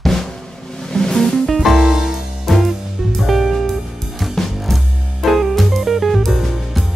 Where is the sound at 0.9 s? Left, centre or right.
Centre.